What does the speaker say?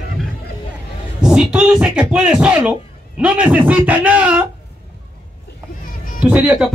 Si tú dices que puedes solo, no necesitas nada, tú serías capaz.